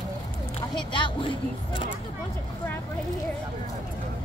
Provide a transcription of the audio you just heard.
I hit that one. There's a bunch of crap right here.